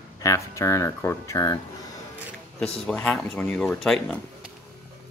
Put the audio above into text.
Half a turn or a quarter turn. This is what happens when you over tighten them.